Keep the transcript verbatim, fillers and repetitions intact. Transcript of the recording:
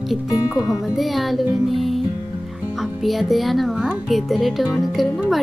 ඉතින් කොහොමද යාළුවනේ? අපි අද යනවා ගෙදරට ඕන කරන.